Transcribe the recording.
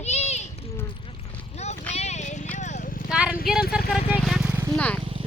कारण गिरण सरकारच आहे का? नाही.